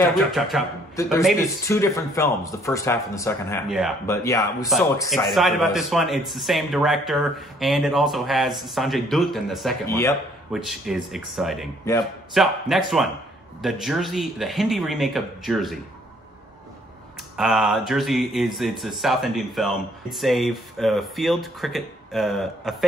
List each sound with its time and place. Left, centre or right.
0.1 s speech: centre
17.4 s speech: centre